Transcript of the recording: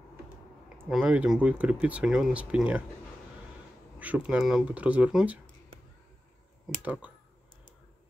Она, видимо, будет крепиться у него на спине. Шип, наверное, надо будет развернуть. Вот так.